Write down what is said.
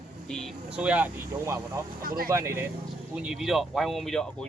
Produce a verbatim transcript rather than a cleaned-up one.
ဒီအစိုးရဒီရုံးပါပေါ့နော်အကိုတို့ကနေလည်းကူညီပြီးတော့ဝိုင်းဝန်းပြီးတော့အကို။